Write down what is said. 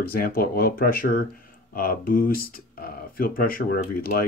Example, oil pressure, boost, fuel pressure, whatever you'd like.